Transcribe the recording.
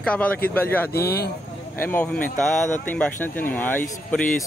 Cavalo aqui do Belo Jardim é movimentada, tem bastante animais, preço.